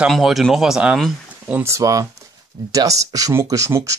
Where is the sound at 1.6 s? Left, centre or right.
Right.